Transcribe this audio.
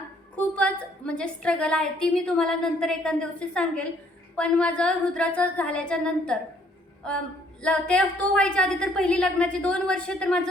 खूपच म्हणजे स्ट्रगल आहे, ती मी तुम्हाला नंतर एका दिवशी सांगेल. पण माझं रुद्राचं झाल्याच्या नंतर ते तो व्हायच्या आधी तर पहिली लग्नाची 2 वर्ष तर माझं.